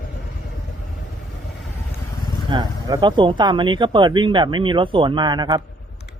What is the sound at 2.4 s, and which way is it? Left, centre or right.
Speech, centre.